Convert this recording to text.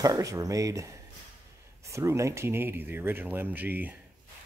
Cars were made through 1980, the original MG.